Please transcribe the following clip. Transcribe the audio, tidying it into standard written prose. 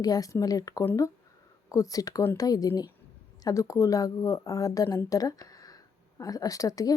Gas ಮೇಲೆ ಇಟ್ಕೊಂಡು ಕುದಿಸಿಟ್ಕೊತ ಇದ್ದೀನಿ. ಅದು ಕೂಲಾಗುವ ಆದ ನಂತರ ಅಷ್ಟೊತ್ತಿಗೆ.